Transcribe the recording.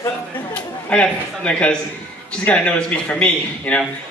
I got something because she's got to notice me for me, you know.